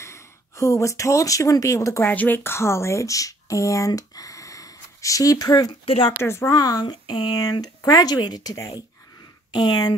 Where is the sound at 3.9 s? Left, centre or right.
Left.